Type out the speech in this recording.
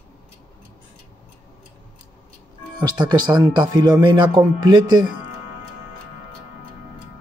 Hasta que Santa Filomena complete.